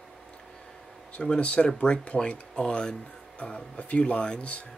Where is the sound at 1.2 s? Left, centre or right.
Left.